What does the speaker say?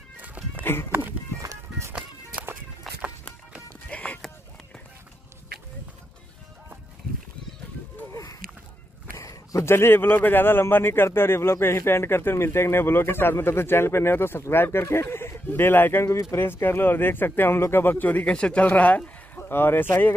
तो चलिए ये ब्लॉग को ज़्यादा लंबा नहीं करते और ये ब्लॉग को यहीं पे एंड करते हैं। मिलते हैं एक नए ब्लॉग के साथ में। तब तक चैनल पे नए हो तो सब्सक्राइब करके बेल आइकन को भी प्रेस कर लो। और देख सकते हैं हम लोग का बकचोदी कैसे चल रहा है। और ऐसा ही।